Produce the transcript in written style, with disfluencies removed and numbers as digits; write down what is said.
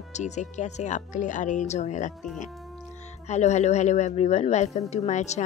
चीज़ें कैसे आपके लिए अरेंज होने लगती हैं। Hello hello hello everyone, welcome to my channel.